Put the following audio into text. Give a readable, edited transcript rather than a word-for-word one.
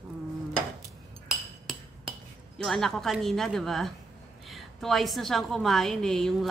Yung anak ko kanina, di ba? Twice na siyang kumain eh. Yung